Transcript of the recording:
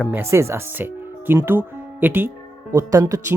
Message আসছে, কিন্তু এটি অত্যন্ত।